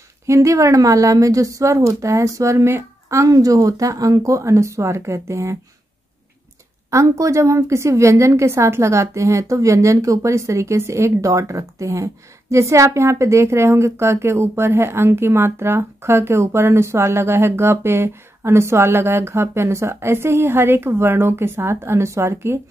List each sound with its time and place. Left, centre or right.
0.3 s a woman's voice: right
6.9 s a woman's voice: right